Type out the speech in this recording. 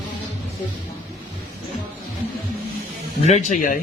Blurred siya, yay.